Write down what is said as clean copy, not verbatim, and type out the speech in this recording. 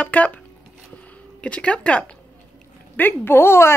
Cup. Get your cup cup. Big boy.